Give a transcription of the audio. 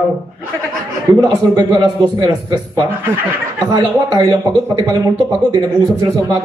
Di mo nakasurvive pa alas 2, may alas 3 pa. Akala ko tayo lang pagod, pati pala multo pagod. Eh, nag-uusap sila sa umaga.